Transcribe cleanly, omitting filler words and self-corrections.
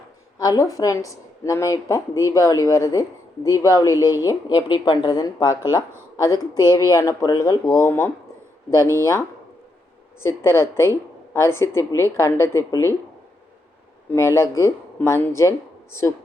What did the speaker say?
Hello friends, நம்ம இப்போ தீபாவளி வருது. தீபாவளி லேகியம் எப்படி பண்ணுறதுன்னு பார்க்கலாம். அதுக்கு தேவையான பொருள்கள்: ஓமம், தனியா, சித்தரத்தை, அரிசி திப்பிலி, கண்ட திப்பிலி, மிளகு, மஞ்சள், சுக்கு.